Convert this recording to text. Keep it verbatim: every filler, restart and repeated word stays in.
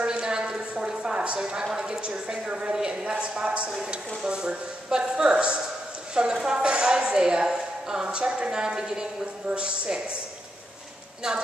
thirty-nine through forty-five, so you might want to get your finger ready in that spot so we can flip over. But first, from the prophet Isaiah, um, chapter nine, beginning with verse six. Now